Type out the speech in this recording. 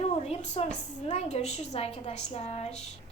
Yoğurayım, sonra sizinle görüşürüz arkadaşlar.